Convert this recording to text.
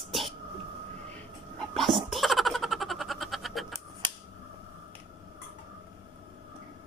May plastic.